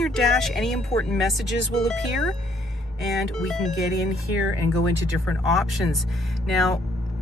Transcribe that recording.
Your dash, any important messages will appear, and we can get in here and go into different options. Now,